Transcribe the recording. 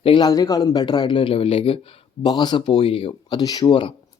അല്ലെങ്കിൽ അതിനേക്കാളും ബെറ്റർ ആയിട്ടുള്ള ഒരു ലെവലിലേക്ക് ബാഴ്സ പോയിരിക്കും, അത് ഷുവറാണ്.